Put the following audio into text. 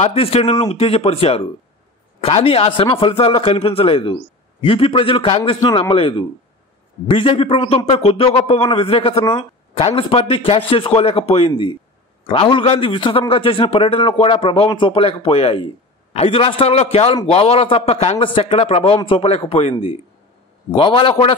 Party శ్రేణులను ఉత్తేజపరిచారు. కానీ ఆ శ్రమ ఫలితాల్లో కనిపించలేదు. యూపీ ప్రజలు కాంగ్రెస్ను నమ్మలేదు. బీజేపీ ప్రభుత్వంపై కొద్దో గొప్ప ఉన్న వ్యతిరేకతను కాంగ్రెస్ పార్టీ క్యాష్ చేసుకోలేకపోయింది. రాహుల్ గాంధీ విస్తృతంగా చేసిన పర్యటనలు కూడా ప్రభావం చూపలేకపోయాయి. 5 రాష్ట్రాల్లో కేవలం గోవాలో తప్ప కాంగ్రెస్ ఎక్కడా ప్రభావం చూపలేకపోయింది. గోవాలో కూడా